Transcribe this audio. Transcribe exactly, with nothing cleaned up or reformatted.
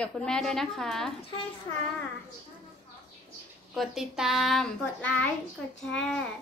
กับคุณแม่ด้วยนะคะ ใช่ค่ะ กดติดตาม กดไลค์ กดแชร์